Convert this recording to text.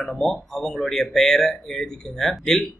பண்ணணுமோ அவங்களுடைய பெயரை எழுதிக்குங்க. தில்.